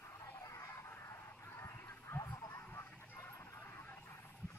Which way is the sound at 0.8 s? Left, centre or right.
Left.